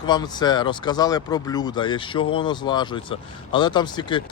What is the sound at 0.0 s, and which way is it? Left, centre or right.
Speech, centre.